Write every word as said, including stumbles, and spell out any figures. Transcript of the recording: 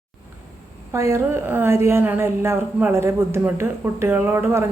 പയർ അരിയാനാണ് എല്ലാവർക്കും വളരെ ബുദ്ധിമുട്ട്. കുട്ടികളോട് പറഞ്ഞ.